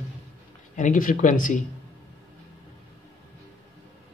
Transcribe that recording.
यानी कि फ्रीक्वेंसी।